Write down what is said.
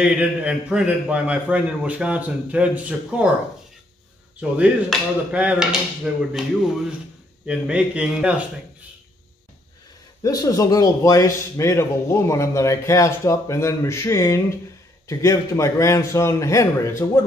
Dated and printed by my friend in Wisconsin, Ted Sikora. So these are the patterns that would be used in making castings. This is a little vise made of aluminum that I cast up and then machined to give to my grandson Henry. It's a wood.